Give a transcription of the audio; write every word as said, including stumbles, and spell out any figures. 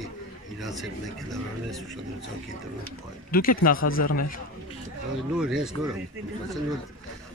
Իրանց հետ մենք հնարավորինս ուշադրության կենտրոնում պահենք։ Դուք եք նախաձեռնել։ Նոր, հենց նոր եմ, ասեմ նոր։